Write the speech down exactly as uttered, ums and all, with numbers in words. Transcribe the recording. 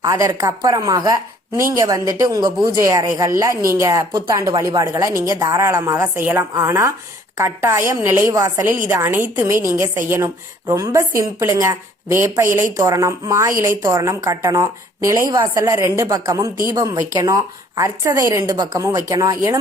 அதற்கப்புறமாக நீங்க வந்துட்டு உங்க பூஜை அறைகள்ல நீங்க புத்தாண்டு வழிபாடுகளை நீங்க தாராளமாக செய்யலாம். ஆனா கட்டாயம் நிலைவாசலில் இது அனைத்துமே நீங்க செய்யணும். ரொம்ப சிம்பிளுங்க. வேப்ப இலை தோரணம், மா இலை தோரணம் கட்டணும். நிலைவாசல்ல ரெண்டு பக்கமும் தீபம் வைக்கணும். அர்ச்சதை ரெண்டு பக்கமும் வைக்கணும்.